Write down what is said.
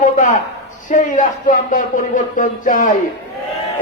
সেই রাষ্ট্র আমরা পরিবর্তন চাই।